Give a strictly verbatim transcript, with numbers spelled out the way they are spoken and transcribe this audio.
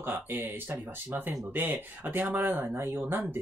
か、えー、したりはしませんので、当てはまらない内容なんです。